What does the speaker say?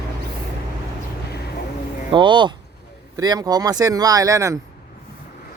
โอ้ เตรียมของมาเซ่นไหว้แล้วนั่น